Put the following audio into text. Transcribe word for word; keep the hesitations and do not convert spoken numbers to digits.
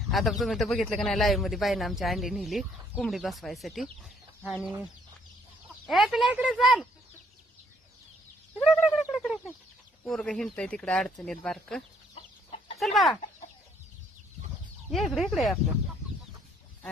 आता तुम्ही तर बघितलं का नाही, लाईव्ह मध्ये बाईनं आमच्या अंडी नेली कोंबडी बसवायसाठी. आणि ए पिला, इकडे चाल, इकडे इकडे इकडे इकडे इकडे. पोरग हिंडतंय तिकडे अडचणीत बारक. चल बाळा, ये इकडे, इकडे ये आपलं.